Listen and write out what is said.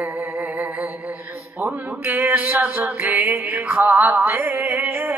उनके सदक़े खाते।